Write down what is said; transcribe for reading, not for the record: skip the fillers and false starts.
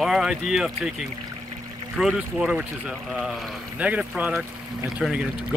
Our idea of taking produced water, which is a negative product, and turning it into